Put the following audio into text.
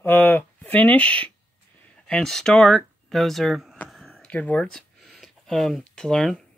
Finish and start. Those are good words to learn.